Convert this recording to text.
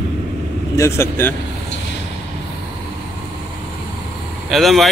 देख सकते हैं एकदम।